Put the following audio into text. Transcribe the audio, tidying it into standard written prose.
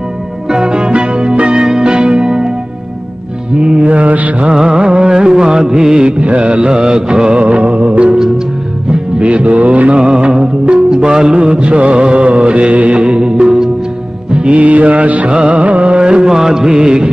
কি আশায় বাঁধি খেলা ঘর বেদনার বালু চরে, কি আশায় বাঁধি।